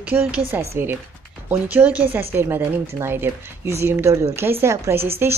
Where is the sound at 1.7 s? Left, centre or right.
Centre.